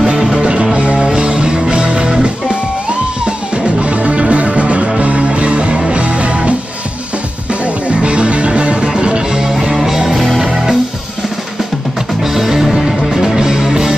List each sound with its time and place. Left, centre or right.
0.1 s music: right
3.3 s music: right
7.9 s music: right
9.4 s music: centre
12.4 s music: centre